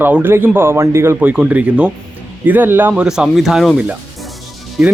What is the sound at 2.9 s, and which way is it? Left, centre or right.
Speech, centre.